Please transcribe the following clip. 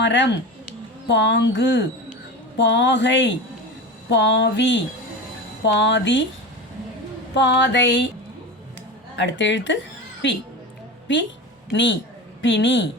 பாரம், பாங்கு, பாகை, பாவி, பாதி, பாதை. அடுத்த எழுத்து பி. பி நீ, பிணி.